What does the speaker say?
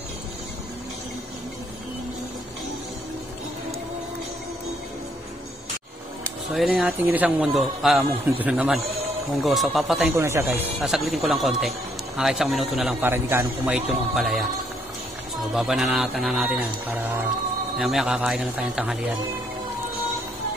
So yun yung ating ginisang mundo na naman. Munggo. So papatayin ko na siya guys. Sasaglitin ko lang konti. Kahit isang minuto na lang para hindi ganong pumait yung ampalaya. So babananatan na natin yan para maya maya kakain na lang tayong tanghalian.